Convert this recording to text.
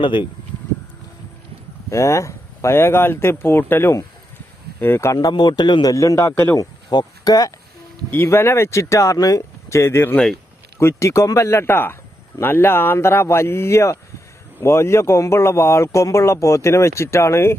പഴയ കാലത്ത് പൂട്ടലും കണ്ടം പൂട്ടലും നെല്ലുണ്ടാക്കലും ഒക്കെ ഇവനെ വെച്ചിട്ടാണ് ചെയ്തിരുന്നത്. കുറ്റിക്കൊമ്പല്ലട്ടാ, നല്ല ആന്ധ്ര വലിയ വലിയ കൊമ്പുള്ള വാൾക്കൊമ്പുള്ള പോത്തിനെ വെച്ചിട്ടാണ്.